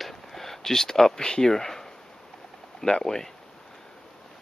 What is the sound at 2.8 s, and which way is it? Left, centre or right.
Speech, centre.